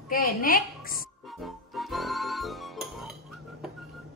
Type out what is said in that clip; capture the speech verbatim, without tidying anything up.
Okay, next.